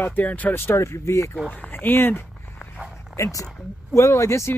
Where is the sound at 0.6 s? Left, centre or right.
Left.